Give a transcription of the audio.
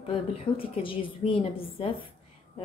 بالحوت اللي كتجي زوينة بزاف.